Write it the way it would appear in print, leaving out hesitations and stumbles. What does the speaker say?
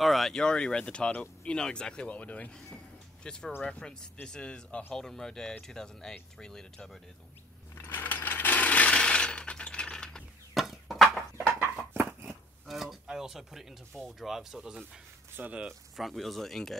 Alright, you already read the title. You know exactly what we're doing. Just for a reference, this is a Holden Rodeo 2008 3-litre turbo diesel. I also put it into four-wheel drive so it doesn't, so the front wheels are engaged.